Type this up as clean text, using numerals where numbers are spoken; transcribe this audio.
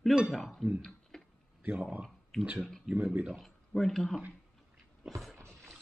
6条。嗯，挺好啊，你吃有没有味道？味儿挺好。